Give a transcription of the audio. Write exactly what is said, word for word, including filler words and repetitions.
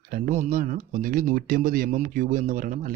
രണ്ടും ഒന്നാണ്. ഒന്നുകിൽ നൂറ്റി അമ്പത് M M cube എന്ന് പറയണം.